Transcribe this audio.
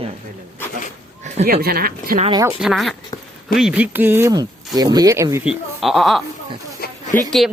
เยี่ยมชนะ ชนะแล้วชนะ เฮ้ยพี่เกม เกมพลิก MVP อ๋ออ๋ออ๋อพี่เกม